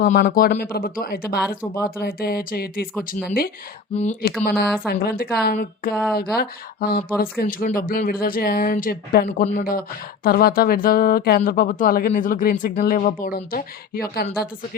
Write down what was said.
మన కూటమి ప్రభుత్వం అయితే భారీ శుభవార్తను అయితే తీసుకొచ్చిందండి. ఇక మన సంక్రాంతి కానుకగా పురస్కరించుకుని డబ్బులను విడుదల చేయాలని చెప్పి అనుకున్న తర్వాత విడుదల కేంద్ర ప్రభుత్వం అలాగే నిధులు గ్రీన్ సిగ్నల్ ఇవ్వకపోవడంతో ఈ యొక్క అన్నదాత సుఖీ.